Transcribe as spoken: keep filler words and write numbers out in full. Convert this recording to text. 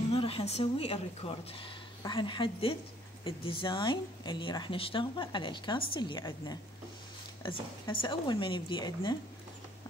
راح نسوي ال record، راح نحدد ال design اللي راح نشتغله على ال cast اللي عندنا. زين، هسه أول ما نبدي عندنا.